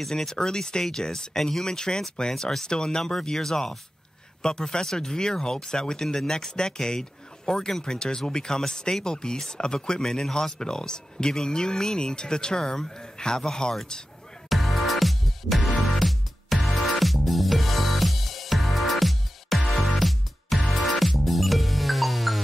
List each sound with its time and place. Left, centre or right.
0.1 s speech: centre
14.5 s music: centre